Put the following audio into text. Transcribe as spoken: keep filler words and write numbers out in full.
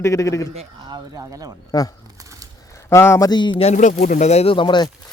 കിട്ടി കിട്ടി കിട്ടി. അതിന്റെ ആ ഒരു അകലമുണ്ട്. ആ ആ മറ്റേ ഈ ഞാനിവിടെ പോയിട്ടുണ്ട്. അതായത് നമ്മുടെ.